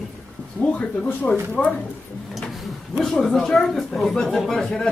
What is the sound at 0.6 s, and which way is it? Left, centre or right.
A man's voice, centre.